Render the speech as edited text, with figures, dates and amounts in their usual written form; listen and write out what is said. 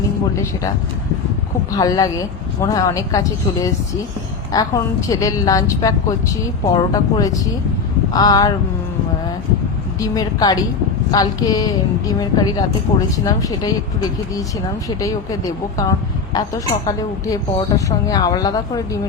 বললে সেটা খুব ভাল লাগে, মনে হয় অনেক কাছে চলে এসেছি। এখন ছেলের লাঞ্চ প্যাক করছি, পরোটা করেছি আর ডিমের কারি। কালকে ডিমের কারি রাতে করেছিলাম, সেটাই একটু রেখে দিয়েছিলাম, সেটাই ওকে দেবো। কারণ এত সকালে উঠে পরোটার সঙ্গে আলাদা করে ডিমের